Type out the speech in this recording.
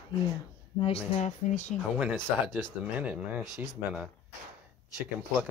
Yeah, nice the finishing. I went inside just a minute, man. She's been a chicken plucking.